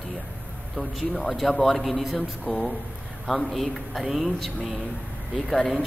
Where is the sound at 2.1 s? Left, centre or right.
Left.